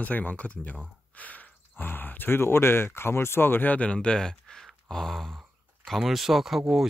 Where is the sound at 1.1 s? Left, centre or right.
Left.